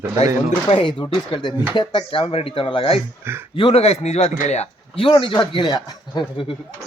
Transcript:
Guys, ₹1 ದುಡ್ಡು ಇಸ್ಕೊಳ್ತೆ ನಿಯತ್ತ camera ಹಿಡಿತಾನಲ್ಲ guys ಇವನು. Guys, ನಿಜವಾದ ಗೆಳೆಯ ಇವನು, ನಿಜವಾದ ಗೆಳೆಯ.